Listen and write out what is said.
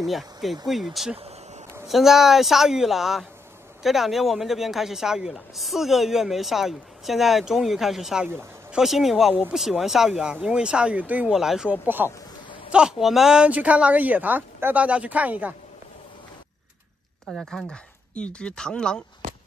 面给桂鱼吃。现在下雨了啊！这两天我们这边开始下雨了，4个月没下雨，现在终于开始下雨了。说心里话，我不喜欢下雨啊，因为下雨对我来说不好。走，我们去看那个野塘，带大家去看一看。大家看看，一只螳螂。